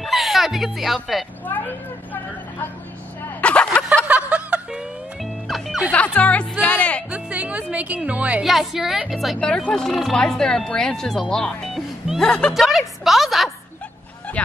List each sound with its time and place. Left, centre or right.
0.0 s music: centre
1.5 s vehicle: left
3.3 s vehicle: centre
4.1 s snicker: centre
5.2 s music: centre
5.9 s speech: centre
6.6 s music: centre
7.1 s music: centre
8.5 s speech: centre
9.4 s speech: centre
12.5 s a woman's voice: centre